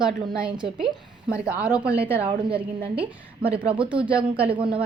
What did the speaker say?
కార్డులు ఉన్నాయని చెప్పి మరి ఆరోపణలు అయితే రావడం జరిగిందండి. మరి ప్రభుత్వ ఉద్యోగం కలిగి ఉన్న